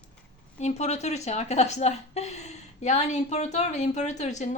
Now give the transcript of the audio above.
İmparatoriçe arkadaşlar. Yani imparator ve imparatoriçenin.